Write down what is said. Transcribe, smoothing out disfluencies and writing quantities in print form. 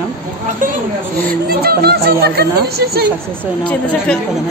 ꯑꯄꯟ ꯑꯀꯥꯏ ꯌꯥꯎꯗꯅ ꯁꯛꯁꯦꯁ ꯑꯣꯏꯅ ꯑꯣꯄꯔꯦꯁꯟ ꯐꯖꯅ꯫